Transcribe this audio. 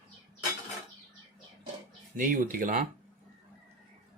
நெய் ஊற்றிக்கலாம்.